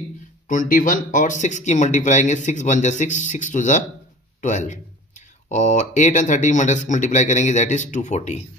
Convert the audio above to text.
21 और 6 की मल्टीप्लाई करेंगे, 6 1 जा 6, 6 2 जा 12, और 8 एंड 30 मल्टीप्लाई करेंगे that is 240।